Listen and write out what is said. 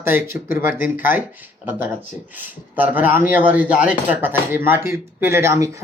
সাপ্তাহিক শুক্রবার দিন খাই, এটা দেখাচ্ছি। তারপরে আমি আবার এই যে আরেকটা কথা, এই মাটির প্লেটে আমি।